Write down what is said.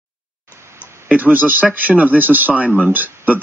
It was a section of this assignment that